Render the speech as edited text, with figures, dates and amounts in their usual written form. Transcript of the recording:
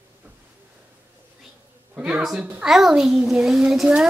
Okay, Rustin. I will be giving it to our.